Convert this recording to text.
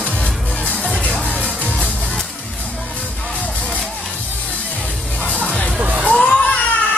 哇！